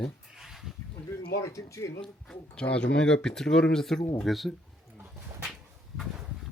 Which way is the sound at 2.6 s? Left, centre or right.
Centre.